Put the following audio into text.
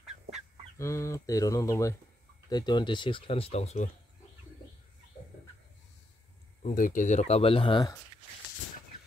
Tei rok nung tongbai. Tei 26 khan se tong su. 2 kg rok kabai ha.